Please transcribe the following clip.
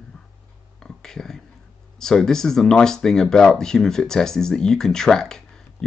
Okay, so this is the nice thing about the HumanFit test, is that you can track.